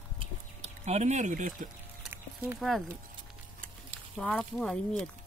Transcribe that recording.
அருமையாக இருக்குது டேஸ்ட்டு. சூப்பராக இருக்குது. வாழைப்பூ அருமையாக இருக்குது.